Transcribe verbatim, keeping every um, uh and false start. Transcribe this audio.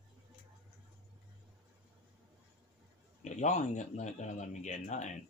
Y'all ain't gonna, gonna let me get nothing.